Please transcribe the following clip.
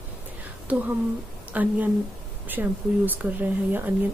तो हम onion shampoo use कर रहे हैं या अनियन।